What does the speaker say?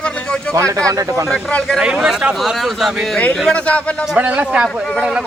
Contractor. Railway staff. റെയിൽവേയുടെ സ്റ്റാഫല്ല. ഇവിടെയുള്ള staff, ഇവിടെയുള്ള.